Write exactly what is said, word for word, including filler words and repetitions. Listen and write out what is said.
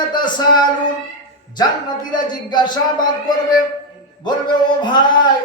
ইয়াতাসাআলুন, জান্নাতীরা জিজ্ঞাসাবাদ করবে, বলবে ও ভাই।